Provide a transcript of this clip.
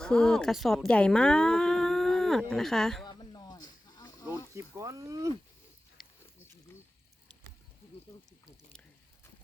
คือกระสอบใหญ่มากนะคะ โหลดคลิปก่อน